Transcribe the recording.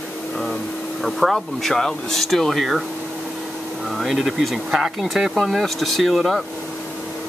Our problem child is still here. I ended up using packing tape on this to seal it up.